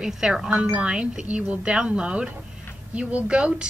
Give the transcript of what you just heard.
If they're online, that you will download. You will go